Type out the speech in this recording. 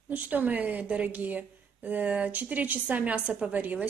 Ну что, мои дорогие, 4 часа мясо поварилось.